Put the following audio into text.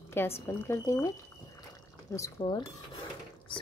Gas बंद कर देंगे इसको और।